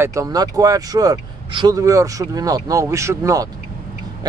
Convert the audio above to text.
I'm not quite sure. Should we or should we not? No, we should not.